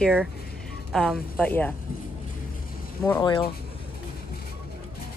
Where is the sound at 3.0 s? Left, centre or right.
Centre.